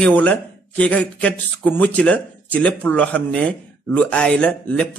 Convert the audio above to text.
La kii kat ku mucc la ci lépp loo xam ne lu aay la lépp.